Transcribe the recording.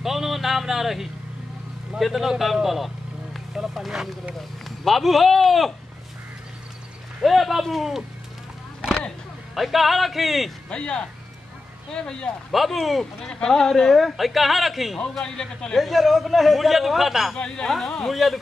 कोनो नाम ना रही, कितनो काम करो। चलो पानी वानी के ले। बाबू हो, ए बाबू, है कहाँ रखी? भैया, ए भैया। बाबू। अरे। है कहाँ रखी? हौ गाड़ी लेके चले। ए जे रोक ना है। मुड़िया दुखाता। गाड़ी रही ना। मुड़िया।